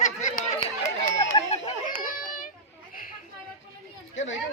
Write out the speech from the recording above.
কেন?